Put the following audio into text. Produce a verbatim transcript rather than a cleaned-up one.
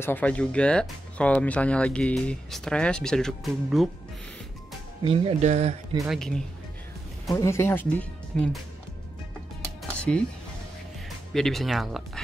Sofa juga, kalau misalnya lagi stres bisa duduk-duduk. Ini ada ini lagi nih. Oh, ini kayaknya harus di ini sih, biar dia bisa nyala.